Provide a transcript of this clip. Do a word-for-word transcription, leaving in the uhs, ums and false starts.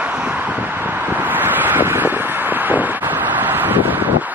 (no speech)